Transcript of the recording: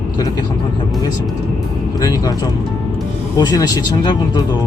그렇게 한번 해보겠습니다. 그러니까 좀 보시는 시청자분들도.